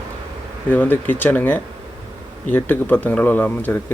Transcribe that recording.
இது வந்து கிச்சனுங்க. 8க்கு 10ங்கிற அளவில் அமைஞ்சிருக்கு.